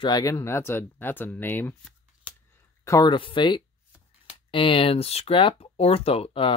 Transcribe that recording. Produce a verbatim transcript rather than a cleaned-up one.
Dragon. That's a that's a name. Card of Fate. And Scrap Ortho. Uh,